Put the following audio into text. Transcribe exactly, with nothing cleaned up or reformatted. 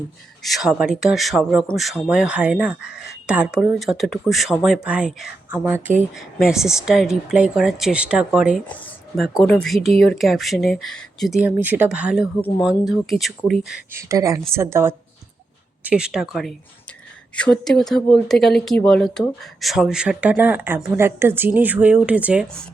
সবারই তো আর সব রকম সময় হয় না, তারপরেও যতটুকু সময় পায় আমাকে মেসেজটা রিপ্লাই করার চেষ্টা করে, বা কোনো ভিডিওর ক্যাপশনে যদি আমি সেটা ভালো হোক মন্দ হোক কিছু করি, সেটার অ্যান্সার দেওয়ার চেষ্টা করে। সত্যি কথা বলতে গেলে কি বলো তো, সংসারটা না এমন একটা জিনিস হয়ে উঠেছে।